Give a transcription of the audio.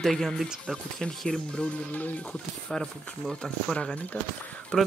Για να δείξουμε τα κουτιά, είναι τυχερή μου brawler, λέω, έχω τύχει πάρα πολύ όταν φοράγα Νίτα. Πρώτα.